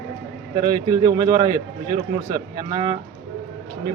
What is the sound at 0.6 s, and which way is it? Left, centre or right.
A man's voice, centre.